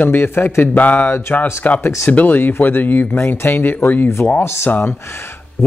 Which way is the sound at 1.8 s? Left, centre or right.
Left.